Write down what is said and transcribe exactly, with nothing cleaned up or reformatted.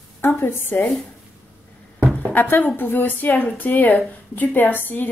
Un peu de sel. Après, vous pouvez aussi ajouter euh, du persil.